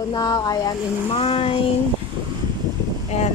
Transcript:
Now I am in mine and